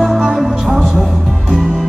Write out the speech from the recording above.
爱如潮水。